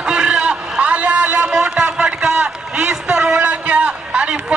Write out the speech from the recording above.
आल्या आल्या मोठा फटका, हीच तर ओळख या आणि.